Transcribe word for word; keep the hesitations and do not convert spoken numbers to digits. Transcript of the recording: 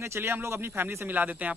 चलिए हम लोग अपनी फैमिली से मिला देते हैं।